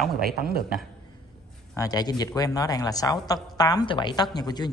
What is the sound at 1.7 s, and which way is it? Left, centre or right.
Speech, centre.